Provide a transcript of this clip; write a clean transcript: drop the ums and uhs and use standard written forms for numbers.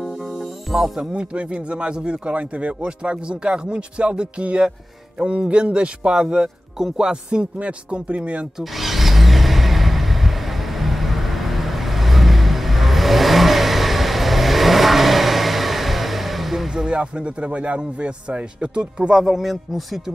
Malta, muito bem-vindos a mais um vídeo do Carline TV. Hoje trago-vos um carro muito especial da Kia. É um ganda espada com quase 5 metros de comprimento. Temos ali à frente a trabalhar um V6. Eu estou provavelmente no sítio